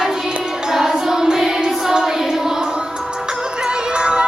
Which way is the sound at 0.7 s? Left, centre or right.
Centre.